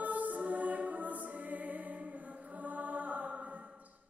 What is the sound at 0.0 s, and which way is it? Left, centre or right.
Music, right.